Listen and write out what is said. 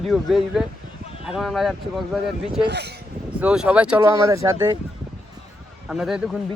Video বেরবে। এখন আমরা যাচ্ছি কক্সবাজার বিচে। তো সবাই চলো আমাদের সাথে। আমরা তো এতক্ষণ।